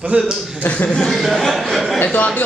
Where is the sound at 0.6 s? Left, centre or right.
Left.